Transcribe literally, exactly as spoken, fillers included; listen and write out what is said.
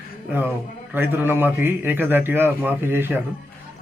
ఆ, రైతు రుణమాఫీ ఏకధాటిగా మాఫీ చేశాడు.